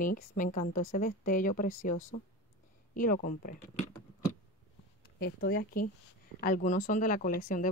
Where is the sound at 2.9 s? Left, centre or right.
Left.